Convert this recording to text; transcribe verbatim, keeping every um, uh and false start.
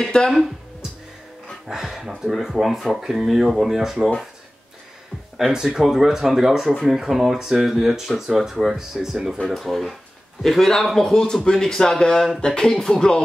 Dem? Natürlich One Fucking Mio, wo nie schläft. M C Code Red haben ihr auch schon auf meinem Kanal gesehen, die letzten zwei Tracks, sie sind auf jeden Fall. Ich würde einfach mal kurz und bündig sagen, der King von Glow.